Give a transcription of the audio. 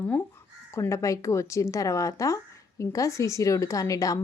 కొండపైకి వచ్చిన తర్వాత ఇంకా సీసీ రోడ్డు కానీ.